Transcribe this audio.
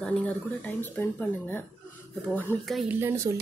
நீங்கள் அது கூட டைம் ஸ்பெண்ட் பண்ணுங்கள். இப்போ 1 வீக்காக இல்லைன்னு சொல்லி.